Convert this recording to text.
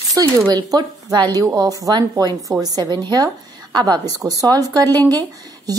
So you will put value of 1.47 here. अब आप इसको सॉल्व कर लेंगे।